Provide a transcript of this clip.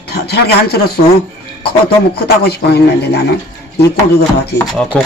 다 잘게 안 쓸었어. 커 너무 크다고 싶어 했는데 나는 이 꼬리가 같이. 아,